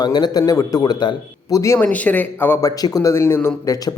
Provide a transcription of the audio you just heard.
അങ്ങനെ തന്നെ വിട്ടുകൊടുത്താൽ പുതിയ മനുഷ്യരെ അവ ഭക്ഷിക്കുന്നതിൽ നിന്നും.